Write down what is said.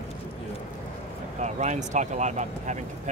Yeah. Ryan's talked a lot about having